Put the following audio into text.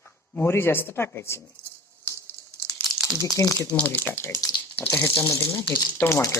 मोहरी जास्त टाकायची नाही, म्हणजे किंचित मोहरी टाकायची. आता ह्याच्यामध्ये ना हे टोमॅटो.